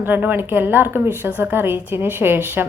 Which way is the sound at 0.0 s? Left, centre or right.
Right.